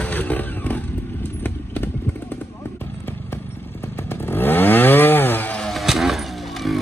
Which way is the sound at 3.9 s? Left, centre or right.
Left.